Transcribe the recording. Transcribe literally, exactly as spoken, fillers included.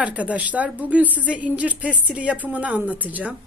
Arkadaşlar, bugün size incir pestili yapımını anlatacağım.